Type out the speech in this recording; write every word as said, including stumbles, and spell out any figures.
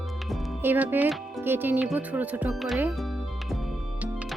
এভাবে কেটে নিব ছোটো ছোটো করে।